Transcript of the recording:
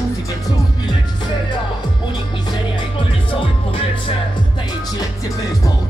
Więc ust mi leci seria. U nich mizeria i to nie są powietrze. Daję ci lekcję, byś.